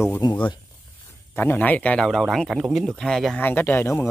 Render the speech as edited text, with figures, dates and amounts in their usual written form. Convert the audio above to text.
Luôn mọi người. Cảnh hồi nãy cây đầu đầu đẳng cảnh cũng dính được hai cá trê nữa mọi người.